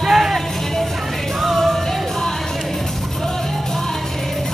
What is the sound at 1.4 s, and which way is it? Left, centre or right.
Music, centre.